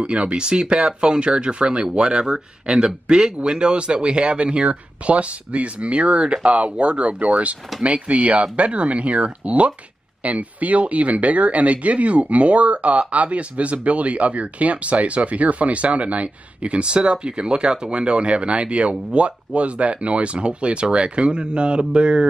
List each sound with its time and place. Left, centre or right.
0.0 s speech: right
16.8 s speech: right